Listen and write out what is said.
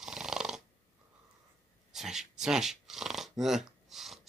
Smash, smash.